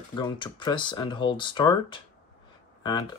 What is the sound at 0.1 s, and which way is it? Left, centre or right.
Speech, centre.